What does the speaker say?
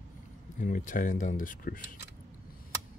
And we tighten down the screws.